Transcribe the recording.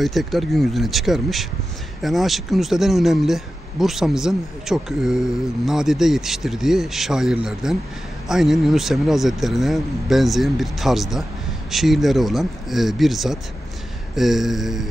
Tekrar gün yüzüne çıkarmış. Yani Aşık Yunus neden önemli? Bursa'mızın çok nadide yetiştirdiği şairlerden, aynen Yunus Emre Hazretleri'ne benzeyen bir tarzda şiirleri olan bir zat.